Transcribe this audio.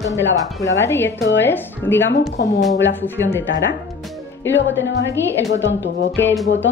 De la báscula, ¿vale? Y esto es, digamos, como la función de Tara. Y luego tenemos aquí el botón turbo, que el botón